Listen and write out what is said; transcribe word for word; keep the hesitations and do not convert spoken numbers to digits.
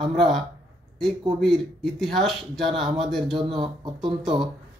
আমরা এই কবির ইতিহাস জানা আমাদের জন্য অত্যন্ত।